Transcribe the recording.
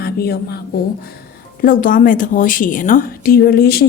ပြီးတော့မှကိုလှုပ်သွားမဲ့သဘောရှိရယ်နော်ဒီ relation။